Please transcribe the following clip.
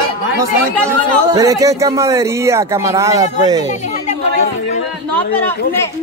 No saben. Pero es que es camaradería, camarada, pues. No, pero.